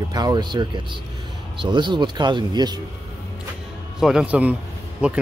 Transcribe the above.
Your power circuits. So this is what's causing the issue. So I've done some looking.